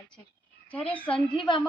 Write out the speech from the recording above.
છે. જ્યારે સંધિવામાં.